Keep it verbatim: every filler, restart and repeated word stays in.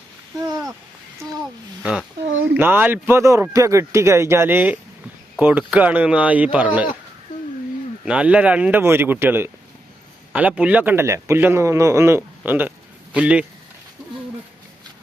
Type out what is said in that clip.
ആ നാൽപ്പത് ഉറുപ്പ്യ കിട്ടി കഴിഞ്ഞാൽ കൊടുക്കുകയാണ് എന്നാ ഈ പറഞ്ഞത്. നല്ല രണ്ട് മോരി കുട്ടികൾ. അല്ല, പുല്ലൊക്കെ ഉണ്ടല്ലേ? പുല്ലൊന്ന് ഒന്ന് ഒന്ന് ഉണ്ട് പുല്ല്.